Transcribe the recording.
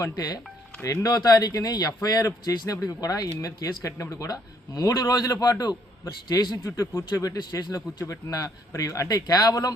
అంటే 2వ తారీఖుని ఎఫ్ఐఆర్ చేసినప్పటికీ కూడా, ఈయన మీద కేసు కట్టినప్పుడు కూడా 3 రోజుల పాటు మరి స్టేషన్ చుట్టూ కూర్చోబెట్టి, స్టేషన్లో కూర్చోబెట్టిన మరి అంటే కేవలం.